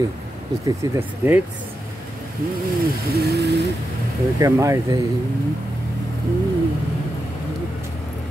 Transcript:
Os tecidos acidentes. O que mais aí?